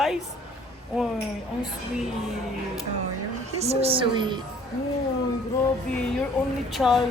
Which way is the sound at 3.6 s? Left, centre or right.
Centre.